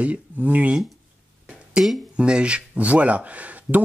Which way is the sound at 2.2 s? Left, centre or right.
Centre.